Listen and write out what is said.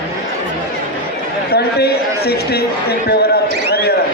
20-16 in favour of Harihara.